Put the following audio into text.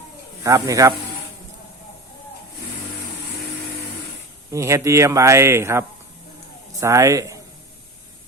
ครับนี่ครับ นี่ HDMI ครับ สาย